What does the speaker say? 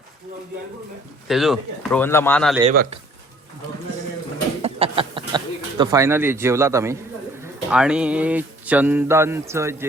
तेजू, रोहनला मान आले हे बघ. तर फायनली जेवलात आम्ही आणि चंदनचं जे.